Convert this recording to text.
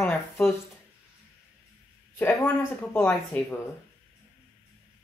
Our first. So everyone has a purple lightsaber.